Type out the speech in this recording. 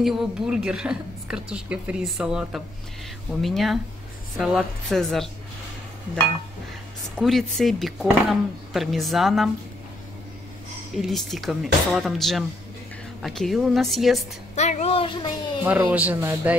У него бургер с картошкой фри и салатом. У меня салат Цезарь. Да. С курицей, беконом, пармезаном и листиками, салатом джем. А Кирилл у нас ест мороженое. Мороженое, да.